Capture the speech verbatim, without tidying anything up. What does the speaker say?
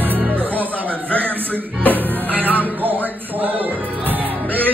Because I'm advancing and I'm going forward.